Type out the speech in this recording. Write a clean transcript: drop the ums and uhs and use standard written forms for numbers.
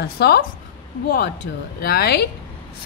Of water, right?